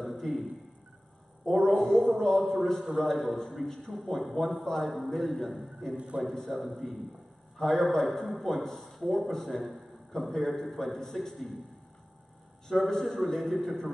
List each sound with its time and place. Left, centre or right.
0.0 s a sound: centre
1.4 s a man's voice: centre
12.6 s a man's voice: centre